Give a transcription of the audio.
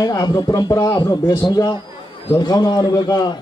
आफ्नो परम्परा, आफ्नो वेशभूषा झल्काउन आउनुभएका।